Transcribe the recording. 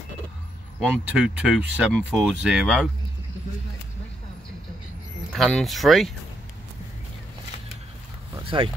122740. Hands free. Like I say,